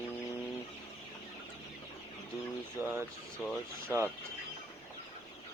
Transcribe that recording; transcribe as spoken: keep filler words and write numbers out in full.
দুই চার ছয় সাত।